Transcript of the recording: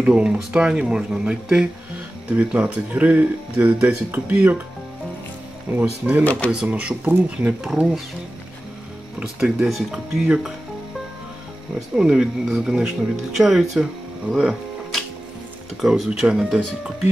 Чудовому стані, можна знайти 19 гривень, 10 копійок. Ось, не написано, що пруф, не пруф. Простих 10 копійок. Ось, ну, вони, звісно, відлічаються, але така ось звичайна 10 копійок.